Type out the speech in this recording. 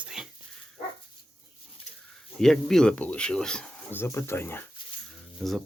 Як біле вийшло? Запитання.